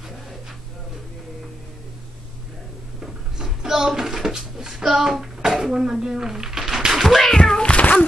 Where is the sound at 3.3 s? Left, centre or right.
Centre.